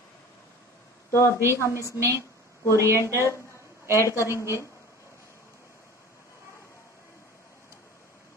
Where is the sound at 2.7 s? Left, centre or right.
Right.